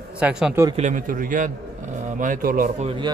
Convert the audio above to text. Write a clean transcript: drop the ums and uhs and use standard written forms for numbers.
84 kilometr yurgan, monitorlar qo'yilgan.